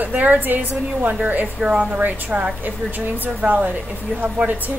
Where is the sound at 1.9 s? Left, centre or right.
Right.